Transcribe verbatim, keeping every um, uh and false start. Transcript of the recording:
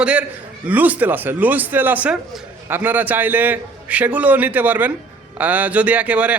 আমাদের লুজ তেল আছে, লুজ তেল আছে, আপনারা চাইলে সেগুলো নিতে পারবেন। যদি একেবারে।